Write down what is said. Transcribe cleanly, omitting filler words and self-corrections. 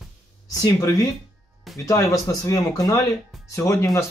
Всім привіт! Вітаю вас на своєму каналі. Сьогодні в нас